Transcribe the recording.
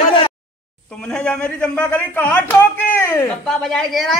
तुमने या मेरी जम्बा कली कहाँ ठोकी? पप्पा बाजार गए।